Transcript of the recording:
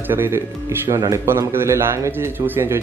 ചെറിയൊരു ഇഷ്യൂ കൊണ്ടാണ്. ഇപ്പോൾ നമുക്കിതിൽ ലാംഗ്വേജ് ചൂസ് ചെയ്യാൻ ചോദിച്ചാൽ.